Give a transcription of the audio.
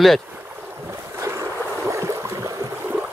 Блять.